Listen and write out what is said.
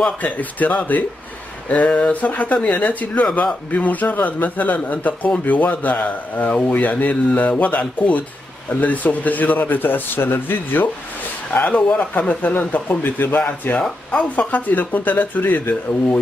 واقع افتراضي. صراحة يعني هذه اللعبة بمجرد مثلا أن تقوم بوضع أو يعني وضع الكود الذي سوف تجد رابطه أسفل الفيديو على ورقة مثلا تقوم بطباعتها، أو فقط إذا كنت لا تريد.